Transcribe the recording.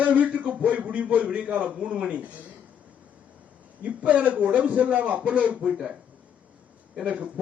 வீட்டுக்கு போய் முடியும் போது விடியற்காலம் 3 மணி. இப்ப எனக்கு உடம்பு சரியில்லாம அப்பல்லோவுக்கு போயிட்டேன். எனக்கு.